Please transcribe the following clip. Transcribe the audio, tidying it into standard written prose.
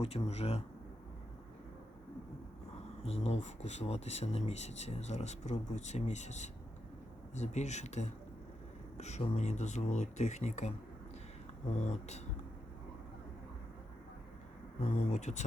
Потім вже знов фокусуватися на місяці. Зараз спробую цей місяць збільшити, якщо мені дозволить техніка. От. Ну, мабуть, оце.